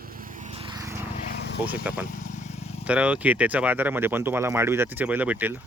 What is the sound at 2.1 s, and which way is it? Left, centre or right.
Vehicle, left.